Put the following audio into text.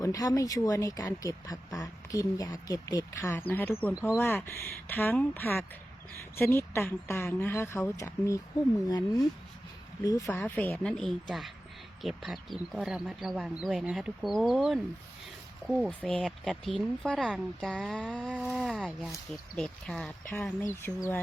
ถ้าไม่ชัวร์ในการเก็บผักป่ากินอย่าเก็บเด็ดขาดนะคะ ทุกคนเพราะว่าทั้งผัก ชนิดต่างๆนะคะ เขาจะมีคู่เหมือน หรือฝาแฝดนั่นเองจ้ะเก็บผักกินก็ระมัดระวังด้วยนะคะ ทุกคน คู่แฝดกระถินฝรั่งจ้า อย่าเก็บเด็ดขาดถ้าไม่ชัวร์